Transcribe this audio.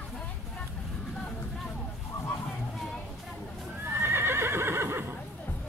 (no speech)